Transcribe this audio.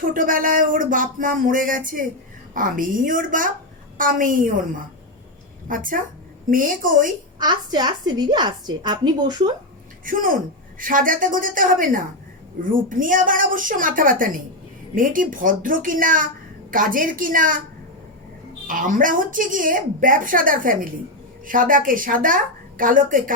ছোটবেলায় ওর বাপ মা মরে গেছে, আমিই ওর বাপ, আমিই ওর মা। আচ্ছা, মেয়ে কই? আসছে আসছে দিদি, আসছে, আপনি বসুন। শুনুন, সাজাতে গোজাতে হবে না, রূপ নিয়ে আবার অবশ্য মাথা ব্যথা নেই। মেয়েটি ভদ্র কিনা, কাজের কিনা। আমরা হচ্ছে গিয়ে ব্যবসাদার ফ্যামিলি, সাদাকে সাদা, কালোকে।